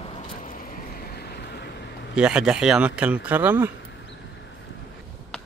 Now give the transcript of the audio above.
في أحد أحياء مكة المكرمة.